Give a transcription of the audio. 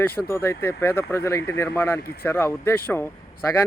ఉద్దేశంతో అయితే పేద ప్రజల ఇంటి నిర్మాణానికి ఇచ్చారో ఆ ఉద్దేశం సగానికి.